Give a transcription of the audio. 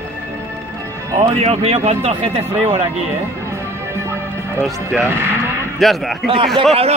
Oh, Dios mío, cuánto GT Flavor aquí, ¿eh? Hostia. Ya está. ¡Ah, cabrón!